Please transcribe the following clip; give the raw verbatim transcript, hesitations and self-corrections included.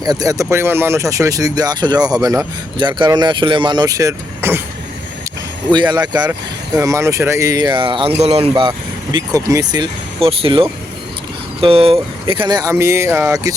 এত এত পরিমাণ মানুষ আসলে সেদিক দিয়ে আসা যাওয়া হবে না, যার কারণে আসলে মানুষের ওই এলাকার মানুষেরা এই আন্দোলন বা বিক্ষোভ মিছিল করছিল। তো এখানে আমি কিছু।